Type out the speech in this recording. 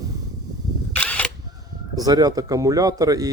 Заряд акумулятора і.